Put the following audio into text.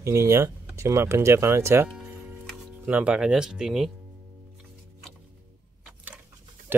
Ininya cuma pencetan aja. Penampakannya seperti ini.